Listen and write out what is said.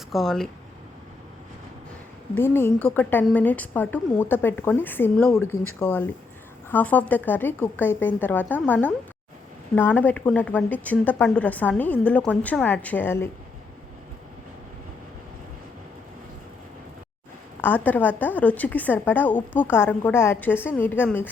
చేసుకోవాలి. దీన్ని ఇంకొక 10 మినిట్స్ పాటు మూత పెట్టుకొని సిమ్లో ఉడికించుకోవాలి. Half of the curry cook అయిపోయిన తర్వాత మనం నానబెట్టుకున్నటువంటి చింతపండు రసాన్ని ఇందులో కొంచెం యాడ్ చేయాలి. ఆ తర్వాత రుచికి సరిపడా ఉప్పు, కారం కూడా యాడ్ చేసి నీట్గా మిక్స్.